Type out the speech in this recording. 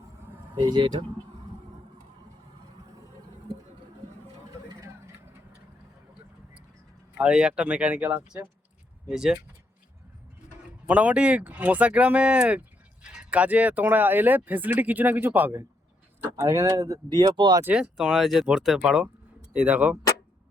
এই যে এটা। আর এই একটা মেকানিক্যাল আসছে। এই যে মোটামুটি মশাগ্রামে কাজে তোমরা এলে ফেসিলিটি কিছু না কিছু পাবে। আর এখানে ডিএফও আছে, তোমরা এই যে ভরতে পারো। এই দেখো।